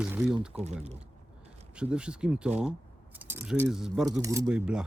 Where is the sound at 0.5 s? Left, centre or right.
Right.